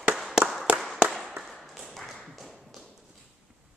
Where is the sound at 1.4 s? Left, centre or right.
Centre.